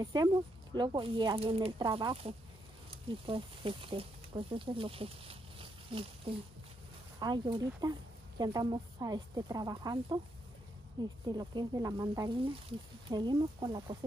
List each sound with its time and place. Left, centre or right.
0.0 s speech: centre